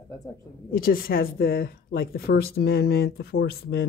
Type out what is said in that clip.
It just has the First Amendment, the Fourth Amendment.